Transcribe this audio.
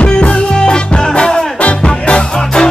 (no speech)